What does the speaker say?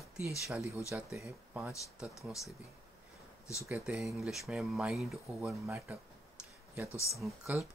शक्तिशाली हो जाते हैं पांच तत्वों से भी, जिसको कहते हैं इंग्लिश में mind over matter. या तो संकल्प।